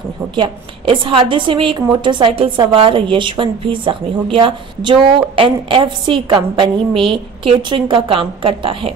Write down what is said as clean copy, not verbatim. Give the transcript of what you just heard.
हो गया। इस हादसे में एक मोटरसाइकिल सवार यशवंत भी जख्मी हो गया, जो NFC company में केटरिंग का काम करता है।